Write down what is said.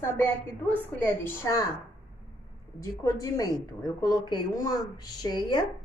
Também aqui 2 colheres de chá de condimento. Eu coloquei uma cheia.